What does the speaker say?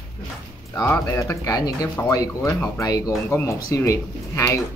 Đó, đây là tất cả những cái foil của cái hộp này, gồm có một series, hai.